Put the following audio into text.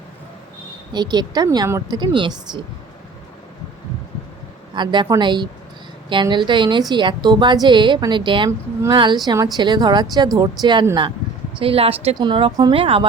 এই কেকটা মিয়ামোড় থেকে নিয়ে এসেছি। আর দেখো না, এই ক্যান্ডেলটা এনেছি, এত বাজে, মানে ড্যাম্প মাল, সে আমার ছেলে ধরাচ্ছে আর ধরছে আর না। সেই লাস্টে কোনো রকমে আবার।